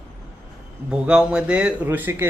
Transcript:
भुगावमध्ये Rishikesh.